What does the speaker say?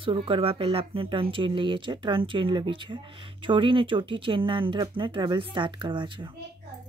શરૂ કરવા પહેલાં આપણે ત્રણ ચેન લઈએ છીએ. ત્રણ ચેન લેવી છે, છોડીને ચોથી ચેનના અંદર આપણે ટ્રેબલ સ્ટાર્ટ કરવા છે.